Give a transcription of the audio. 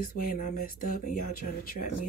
This way and I messed up and y'all trying to trap me.